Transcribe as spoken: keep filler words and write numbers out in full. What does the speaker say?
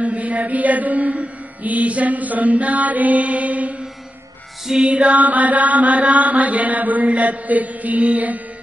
வினவியதும் ஈசன் சொன்னாரே. ஸ்ரீராம ராம ராம என உள்ளத்துக்கினிய.